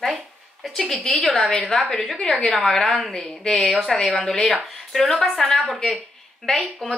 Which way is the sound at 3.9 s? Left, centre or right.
Centre.